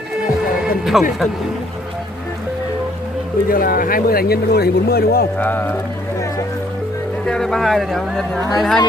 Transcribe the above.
Bây giờ là 20 thành nhân đôi thành 40 đúng không? À. Tiếp theo đây 32 là nhân 20.